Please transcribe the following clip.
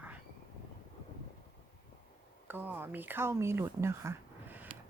ก็มีเข้ามีหลุดนะคะ